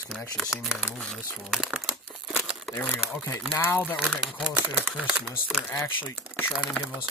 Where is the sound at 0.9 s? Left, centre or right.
Centre.